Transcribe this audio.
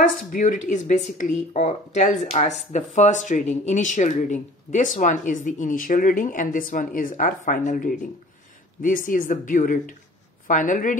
First burette is basically or tells us the first reading, initial reading. This one is the initial reading and this one is our final reading. This is the burette, final reading.